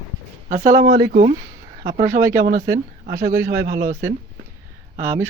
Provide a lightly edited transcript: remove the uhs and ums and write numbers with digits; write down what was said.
আসসালামু আলাইকুম, আপনারা সবাই কেমন আছেন? আশা করি সবাই ভালো আছেন। আমি।